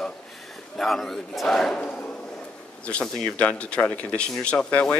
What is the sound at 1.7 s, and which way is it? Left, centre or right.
Speech, centre.